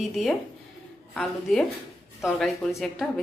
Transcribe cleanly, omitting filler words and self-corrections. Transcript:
দিয়ে আলু দিয়ে তরকারি করেছি একটা।